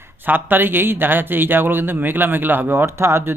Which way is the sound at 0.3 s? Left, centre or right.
Right.